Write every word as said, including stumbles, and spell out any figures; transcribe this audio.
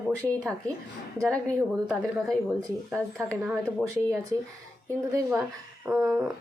বসেই থাকি, যারা গৃহবধূ তাদের কথাই বলছি, কাজ থাকে না, হয়তো বসেই আছি, কিন্তু দেখবা।